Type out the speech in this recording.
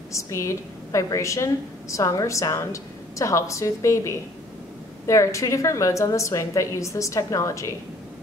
speed, vibration, song or sound, to help soothe baby. There are two different modes on the swing that use this technology.